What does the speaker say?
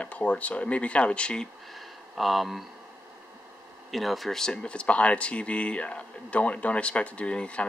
Port, so it may be kind of a cheap. You know, if you're sitting, if it's behind a TV, don't expect to do any kind